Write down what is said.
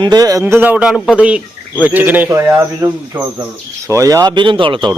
എന്ത് തവിടാണ് ഇപ്പൊ ഇത് ഈ വെച്ചിക്കണേ? സോയാബീനും ചോളത്തവിടും. സോയാബീനും തോളത്തോടും.